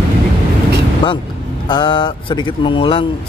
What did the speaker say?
Bang, sedikit mengulang.